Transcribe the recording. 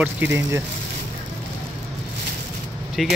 की रेंज है, ठीक है।